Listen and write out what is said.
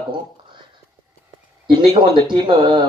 இருக்கும். இன்றைக்கும் அந்த டீமை.